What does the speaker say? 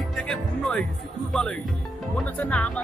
থেকে ক্ষুণ্ণ হয়ে গেছি, দুর্বল হয়ে গেছি, মনে হচ্ছে না আমার।